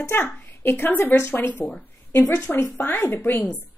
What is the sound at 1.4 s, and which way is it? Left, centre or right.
A woman's voice, left.